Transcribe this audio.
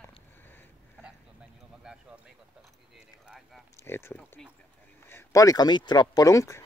Nem tudom, mennyi lovaglása van még ott az izénél, lágynál. Palika, mit trappolunk?